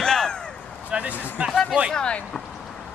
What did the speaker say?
Love. So this is match point. Clementine.